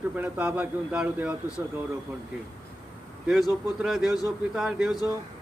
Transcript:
कृपेने ताबा घेऊन दाळू देवा तुझं गौरव पण घे. देवजो पुत्र, देवजो पिता, देवजो.